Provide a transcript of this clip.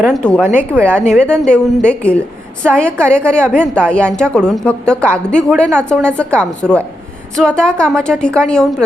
परंतु अनेक वेळा निवेदन देऊन देखील सहाय्यक कार्यकारी अभियंता यांच्याकडून फक्त कागदी घोडे नाचवण्याचं काम सुरू आहे. स्वतः कामाच्या ठिकाणी येऊन.